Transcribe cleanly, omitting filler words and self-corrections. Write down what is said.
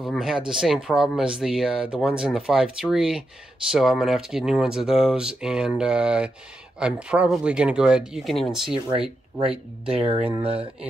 Of them had the same problem as the ones in the 5.3, so I'm gonna have to get new ones of those. And I'm probably gonna go ahead. You can even see it right there in the.